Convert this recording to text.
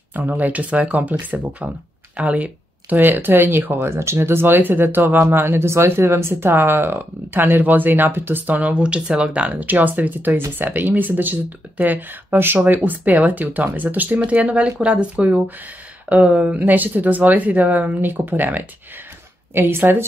Ono, leče svoje komplekse, bukvalno. Ali to je njihovo, znači ne dozvolite da to vama, ne dozvolite da vam se ta nervoza i napetost ono vuče celog dana, znači ostavite to iza sebe i mislim da ćete baš uspevati u tome, zato što imate jednu veliku radost koju nećete dozvoliti da vam niko poremeti. I sledeća